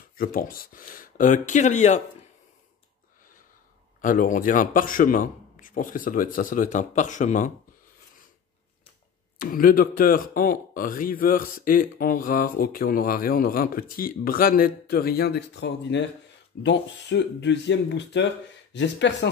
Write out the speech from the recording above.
Je pense. Kirlia. Alors, on dirait un parchemin. Je pense que ça doit être ça. Ça doit être un parchemin. Le docteur en reverse et en rare. Ok, on n'aura rien. On aura un petit Branette. Rien d'extraordinaire dans ce deuxième booster. J'espère